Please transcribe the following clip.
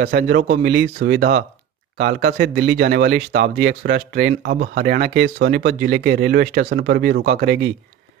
पैसेंजरों को मिली सुविधा। कालका से दिल्ली जाने वाली शताब्दी एक्सप्रेस ट्रेन अब हरियाणा के सोनीपत जिले के रेलवे स्टेशन पर भी रुका करेगी।